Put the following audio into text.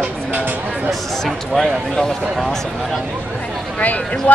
in a succinct way. I think I'll have to pass on that one. Great. And what